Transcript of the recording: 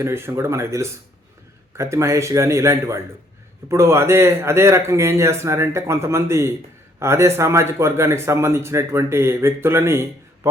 విషయం కూడా మనకు తెలుసు. కత్తి మహేష్ కానీ ఇలాంటి వాళ్ళు. ఇప్పుడు అదే రకంగా ఏం చేస్తున్నారంటే కొంతమంది అదే సామాజిక వర్గానికి సంబంధించినటువంటి వ్యక్తులని